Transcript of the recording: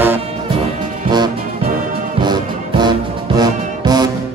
(no speech)